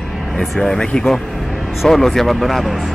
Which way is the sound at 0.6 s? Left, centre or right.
Centre.